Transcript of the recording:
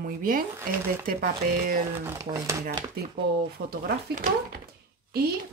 Muy bien, es de este papel, pues mirad, tipo fotográfico. Y